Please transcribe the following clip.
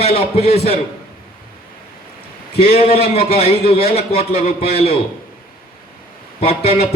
అప్పు చేశారు. కేవలం ఒక 5,000 కోట్ల రూపాయలు పట్టణ.